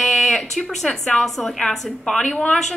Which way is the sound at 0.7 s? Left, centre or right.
Centre.